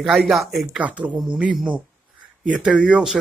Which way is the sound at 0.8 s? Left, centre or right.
Centre.